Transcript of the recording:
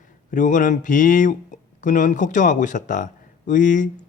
그리고 그는 걱정하고 있었다. 의.